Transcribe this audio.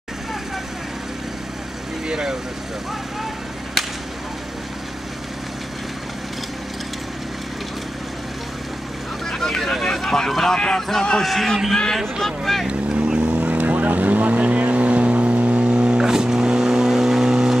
Dobrá práce na koši, uvidíme. Voda zhruba 9.